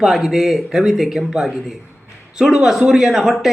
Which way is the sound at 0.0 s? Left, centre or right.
Centre.